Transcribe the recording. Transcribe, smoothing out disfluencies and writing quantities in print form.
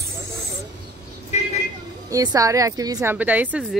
ये सारे एक्टिविटीज यहाँ पे।